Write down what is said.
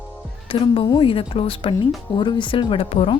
திரும்பவும் இதை க்ளோஸ் பண்ணி ஒரு விசில் விட போகிறோம்.